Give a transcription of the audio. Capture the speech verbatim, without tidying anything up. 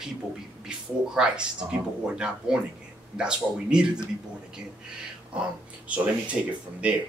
People be, before Christ, Uh-huh. people who are not born again. That's why we needed to be born again. Um, so let me take it from there.